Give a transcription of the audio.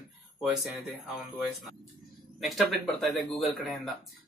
OS ಏನಿದೆ ಆ ಒಂದು OS ನ. ನೆಕ್ಸ್ಟ್ ಅಪ್ಡೇಟ್ ಬರ್ತಾ ಇದೆ ಗೂಗಲ್ ಕಡೆಯಿಂದ.